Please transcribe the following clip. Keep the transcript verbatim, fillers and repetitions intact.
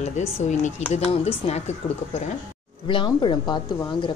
நல்லது. ஸோ இன்றைக்கி இதுதான் வந்து ஸ்நாக்குக்கு கொடுக்க போகிறேன். விளாம்பழம் பார்த்து வாங்குற.